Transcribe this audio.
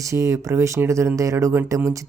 ಪ್ರವೇಶ ನೀಡುವುದರಿಂದ 2 ಗಂಟೆ ಮುಂಚಿತ.